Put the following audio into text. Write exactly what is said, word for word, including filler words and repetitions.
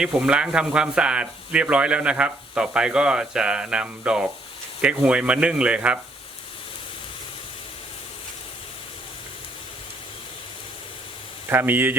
นี่ผมล้างทำความสะอาดเรียบร้อยแล้วนะครับ ต่อไปก็จะนำดอกเก๊กฮวยมานึ่งเลยครับ ถ้ามี